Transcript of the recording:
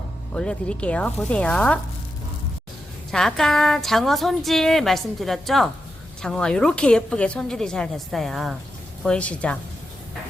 올려드릴게요. 보세요. 자, 아까 장어 손질 말씀드렸죠? 장어가 이렇게 예쁘게 손질이 잘 됐어요. 보이시죠?